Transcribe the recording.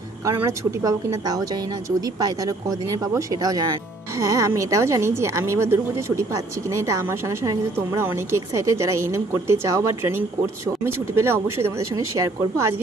কারণ আমরা ছুটি পাবো কিনা তাও জানি না, যদি পাই তাহলে কদিনের পাবো সেটাও জানা। হ্যাঁ, আমি এটাও জানি যে আমি এবার দুর্গাপুজোয় ছুটি পাচ্ছি কিনা, এটা আমার সঙ্গে সঙ্গে কিন্তু তোমরা অনেকে এক্সাইটেড যারা এএনএম করতে চাও বা ট্রেনিং করছো। আমি ছুটি পেলে অবশ্যই তোমাদের সঙ্গে শেয়ার করবো। আজকে।